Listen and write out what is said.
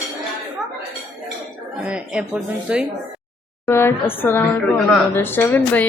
এ পর্যন্তই। আসসালামু আলাইকুম, আমাদের সেভেন ভাই।